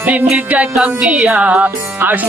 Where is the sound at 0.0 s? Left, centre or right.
Right.